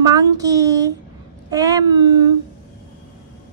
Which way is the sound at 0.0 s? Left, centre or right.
Centre.